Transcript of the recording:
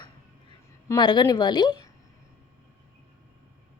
మరగనివ్వాలి.